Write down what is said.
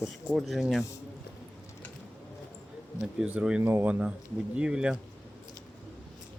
Пошкодження. Напівзруйнована будівля.